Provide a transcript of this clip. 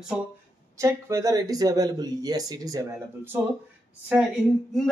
So check whether it is available. Yes, it is available. So say in